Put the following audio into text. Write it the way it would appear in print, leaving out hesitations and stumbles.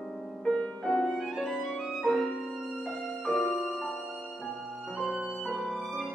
(no speech)